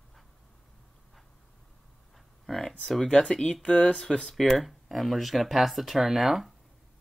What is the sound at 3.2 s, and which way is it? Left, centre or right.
Speech, centre.